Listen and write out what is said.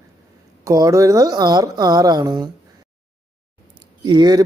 Code വരുന്നത് RR ആണ്. ഈ ഒരു